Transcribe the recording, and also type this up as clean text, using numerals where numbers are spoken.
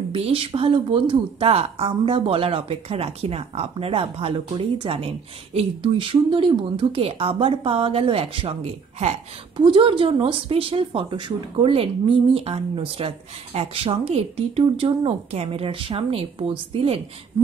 বেশ ভালো বন্ধু তা আমরা বলার অপেক্ষা রাখি না, আপনারা ভালো করেই জানেন। এই দুই সুন্দরী বন্ধুকে আবার পাওয়া গেল একসঙ্গে। হ্যাঁ, পুজোর জন্য স্পেশাল ফটোশুট করলেন মিমি আর নুসরাত। একসঙ্গে টিটুর জন্য ক্যামেরার সামনে পোজ দিলেন।